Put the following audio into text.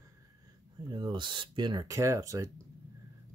Look at those spinner caps. I